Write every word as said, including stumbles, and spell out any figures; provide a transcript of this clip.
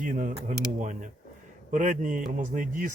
Гальмування. Передній тормозний диск.